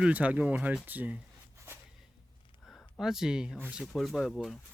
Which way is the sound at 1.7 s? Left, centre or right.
Right.